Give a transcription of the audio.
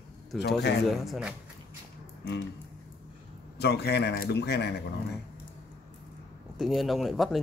Thử cho xuống dưới xem nào. Ừ. Cho khe này này, đúng khe này này của nó này. Tự nhiên ông lại vắt lên.